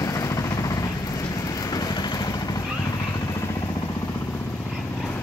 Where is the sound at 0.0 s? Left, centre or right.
Left.